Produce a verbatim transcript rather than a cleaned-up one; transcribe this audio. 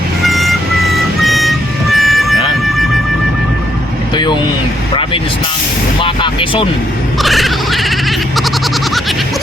Yan. Ito yung province ng Gumaca, Quezon.